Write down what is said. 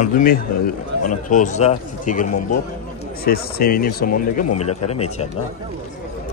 Мардуми мана тоза Тегирмонбоб 3,5 сомон мега, муомила карда метиҳад.